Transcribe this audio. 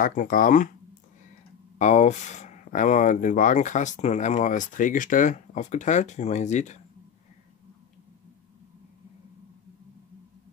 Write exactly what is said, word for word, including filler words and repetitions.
Rahmen auf einmal den Wagenkasten und einmal als Drehgestell aufgeteilt, wie man hier sieht.